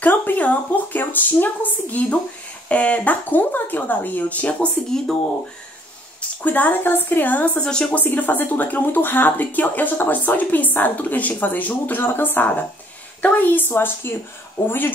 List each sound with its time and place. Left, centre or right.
0.0 s a sound: left
2.7 s speech: left
4.9 s speech: centre
6.4 s speech: left
7.5 s speech: centre
7.9 s speech: left